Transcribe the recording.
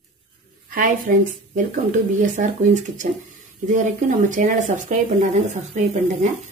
Hi friends, welcome to BSR Queens Kitchen. இது வரைக்கும் நம்ம சேனலை சப்ஸ்கிரைப் பண்ணாதவங்க சப்ஸ்கிரைப் பண்ணுங்க.